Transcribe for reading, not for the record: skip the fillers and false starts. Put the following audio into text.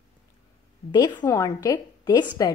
Biff wanted this bed.